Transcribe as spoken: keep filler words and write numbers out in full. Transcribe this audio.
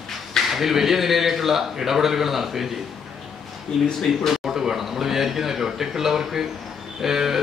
അതിൽ വലിയ നിലയിലേക്കുള്ള ഇടപെടലുകൾ നടത്തുകയും ചെയ്തു. ഈ മിനിസ്റ്റർ ഇപ്പോഴും സപ്പോർട്ട് വേണം. നമ്മൾ വിചാരിക്കുന്ന ഒറ്റയ്ക്കുള്ളവർക്ക്.